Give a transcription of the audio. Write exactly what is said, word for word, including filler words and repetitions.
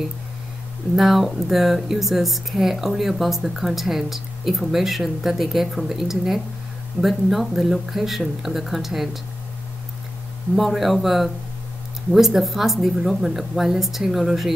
Now the users care only about the content, information that they get from the internet, but not the location of the content. Moreover, with the fast development of wireless technology,